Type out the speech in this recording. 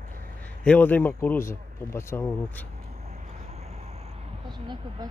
E ovde ima kukuruza, pobacamo unutra. Kaže, neko.